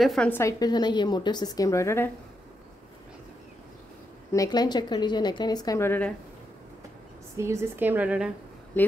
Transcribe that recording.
Front side पे जो है ना ये मोटिव्स इसके एम्ब्रॉयडर्ड है। नेकलाइन चेक कर लीजिए, नेकलाइन इसका एम्ब्रॉयडर्ड है, स्लीव्स इसके एम्ब्रॉयडर्ड है।